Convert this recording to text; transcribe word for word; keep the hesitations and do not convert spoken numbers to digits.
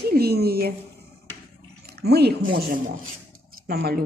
Лінії. Ми їх можемо намалювати.